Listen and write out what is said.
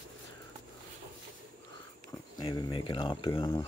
Maybe make an octagon.